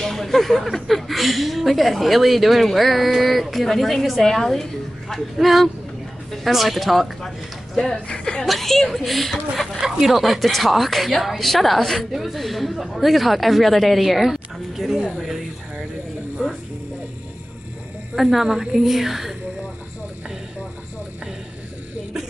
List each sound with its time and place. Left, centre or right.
0.0 s a sound: centre
0.7 s a woman's voice: centre
7.2 s a woman's voice: centre
8.5 s a woman's voice: centre
9.8 s a woman's voice: centre
18.1 s a woman's voice: centre